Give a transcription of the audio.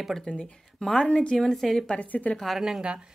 పడుతుంది. మారిన జీవనశైలి పరిస్థితుల కారణంగా.